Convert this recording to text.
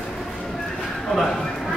Hold on.